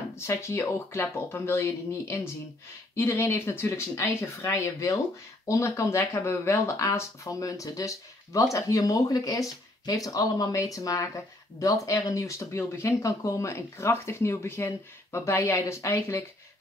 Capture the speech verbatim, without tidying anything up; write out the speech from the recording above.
Zet je je oogkleppen op en wil je die niet inzien. Iedereen heeft natuurlijk zijn eigen vrije wil. Onderkant dek hebben we wel de aas van munten. Dus wat er hier mogelijk is, heeft er allemaal mee te maken dat er een nieuw stabiel begin kan komen. Een krachtig nieuw begin, waarbij jij dus eigenlijk